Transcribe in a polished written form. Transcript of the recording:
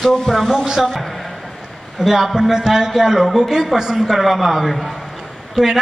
તો પ્રમુખ હવે આપણને થાય કે આ લોગો કેમ પસંદ કરવામાં આવ્યો, તો એના